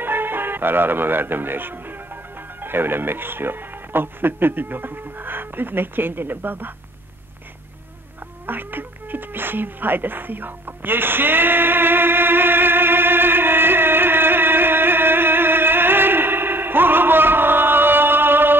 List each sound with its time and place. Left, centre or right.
0.0 s speech: right
8.5 s cat: right